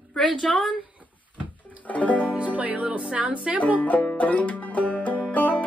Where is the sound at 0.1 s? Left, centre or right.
Centre.